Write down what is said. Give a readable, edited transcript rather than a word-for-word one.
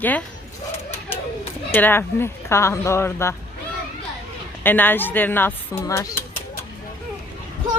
Giremli Kaan da orada. Enerjilerini atsınlar.